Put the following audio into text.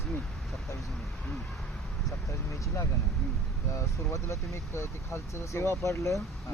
मे. 27 मे. 27 मेची लागण आहे. सुरुवातीला तुम्ही ते खालचं ते वापरलं.